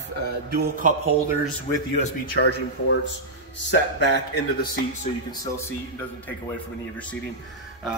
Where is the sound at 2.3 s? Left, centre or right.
Left.